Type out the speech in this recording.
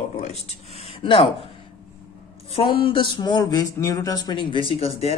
Autolyzed. Now, from the small neurotransmitting vesicles, there